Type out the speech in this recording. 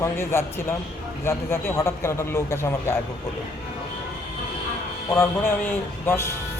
সঙ্গে যাচ্ছিলাম, যেতে যেতে হঠাৎ করে একটা লোক এসে আমার গায়ের উপর পড়লো। পড়ার পরে আমি 10